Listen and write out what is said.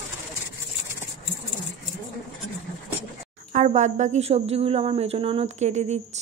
আর বাদবাকি সবজিগুলো আমার মেজো ননদ কেটে দিচ্ছে।